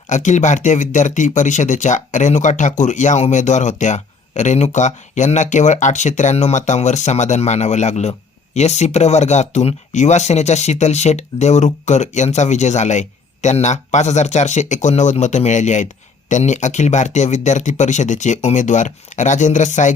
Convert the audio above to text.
अखिल भारतीय विद्यार्थी परिषदेच्या रेणुका ठाकूर या उमेदवार होत्या. रेणुका यांना केवळ 893 मतांवर समाधान मानावं लागलं. SC प्रवर्गातून युवा सेनेच्या शीतल शेठ देवरुखकर यांचा विजय झालाय. त्यांना 5489 मतं मिळाली आहेत. त्यांनी अखिल भारतीय विद्यार्थी परिषदेचे उमेदवार राजेंद्र साय.